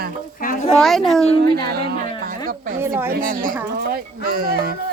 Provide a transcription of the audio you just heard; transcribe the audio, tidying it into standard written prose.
100 ไปก็80 นี่100 นั่นแหละ ค่ะ เออ